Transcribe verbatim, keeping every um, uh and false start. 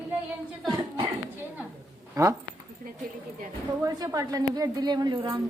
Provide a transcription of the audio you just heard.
यांचेच यांचे ना. हा. वळसे पाटलांनी भेट दिले म्हणले राम.